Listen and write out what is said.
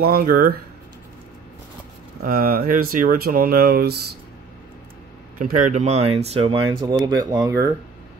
Longer. Here's the original nose compared to mine, so mine's a little bit longer.